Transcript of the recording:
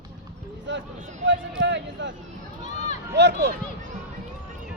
Не за спину, шукай, забігай, не за спину. Корпус!